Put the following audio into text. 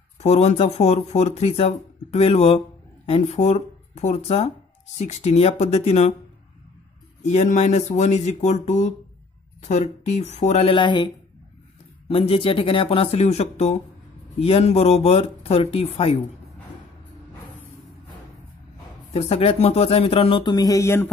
4 वनचा 4, 4 थ्रीचा 12 and 4 फोरचा 16. या पद्धतीनं n minus 1 is equal to 34 आलेला आहे. म्हणजेच या ठिकाणी आपण असं लिहू शकतो, एन बरोबर 35. तर सगळ्यात महत्वाचं आहे मित्रांनो, तुम्ही हे एन.